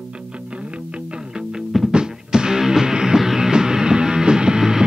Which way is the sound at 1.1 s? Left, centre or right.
Right.